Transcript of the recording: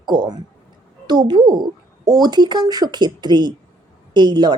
কম, তবুও অধিকাংশ ক্ষেত্রেই এই লড়াই।